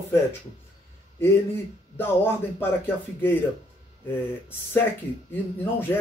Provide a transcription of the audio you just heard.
Profético. Ele dá ordem para que a figueira seque e não gere.